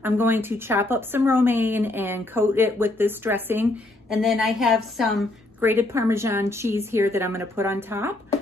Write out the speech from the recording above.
I'm going to chop up some romaine and coat it with this dressing. And then I have some grated Parmesan cheese here that I'm gonna put on top.